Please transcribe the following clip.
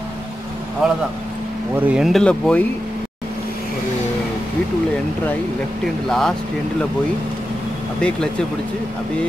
அவ்வளோதான். ஒரு எண்டில் போய் ஒரு வீட்டுக்குள்ளே என்ட்ராகி left end last எண்டில் போய் அப்படியே கிளச்சை பிடிச்சி அப்படியே.